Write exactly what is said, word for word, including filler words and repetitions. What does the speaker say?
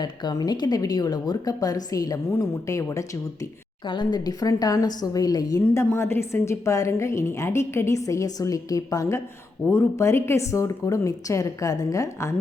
Dot com. இன்றைக்கி இந்த வீடியோவில் ஒரு கப் அரிசியில் மூணு முட்டையை உடச்சி ஊற்றி கலந்து டிஃப்ரெண்ட்டான சுவையில் இந்த மாதிரி செஞ்சு பாருங்கள். இனி அடிக்கடி செய்ய சொல்லி கேட்பாங்க. ஒரு பருக்கை சோறு கூட மிச்சம் இருக்காதுங்க. அந்த.